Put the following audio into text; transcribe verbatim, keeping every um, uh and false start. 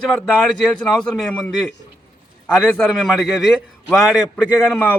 వాడు దాడి చేయాల్సిన అవసరం ఏముంది? అదే సార్ మేము అడిగేది. వాడు ఎప్పటికే కానీ మా.